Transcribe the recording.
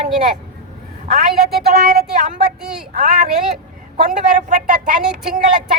வழங்கினர். 1956இல் கொண்டு வரப்பட்ட தனி சிங்கள